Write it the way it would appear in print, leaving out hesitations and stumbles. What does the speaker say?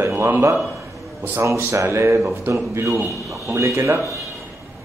Mwamba musangu mushale bavua too ne ku bilumbu bakumulekela.